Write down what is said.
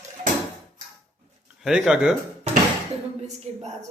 हे का ग? बिस्किट बाजू.